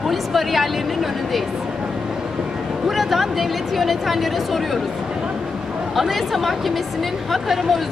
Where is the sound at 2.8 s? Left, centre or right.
Centre.